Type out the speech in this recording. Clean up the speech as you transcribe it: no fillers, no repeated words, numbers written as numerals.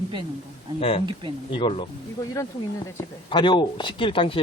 빼는 거. 아니 네. 공기 빼는 거. 이걸로. 이거 이런 통 있는데 집에. 발효 시킬 당시에.